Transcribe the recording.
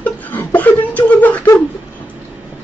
Why didn't you unlock them?